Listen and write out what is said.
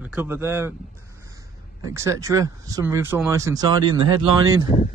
The cover there, etc. Sunroof's all nice and tidy in the headlining.